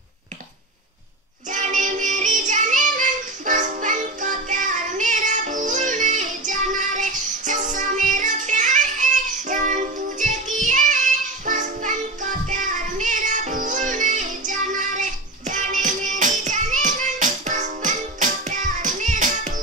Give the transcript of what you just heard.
जाने मेरी जाने मन, बचपन का प्यार मेरा भूल नहीं जाना रे। सस्सा मेरा प्यार है, जान तुझे किया है, बचपन का प्यार मेरा भूल नहीं जाना रे। जाने मेरी जाने मन, बचपन का प्यार मेरा।